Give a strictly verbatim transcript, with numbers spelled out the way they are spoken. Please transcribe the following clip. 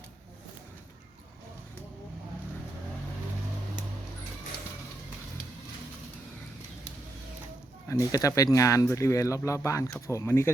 อันนี้ก็จะเป็นงานบริเวณรอบๆบ้านครับผม อันนี้ก็